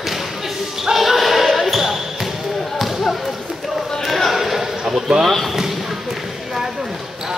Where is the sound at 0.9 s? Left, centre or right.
Centre.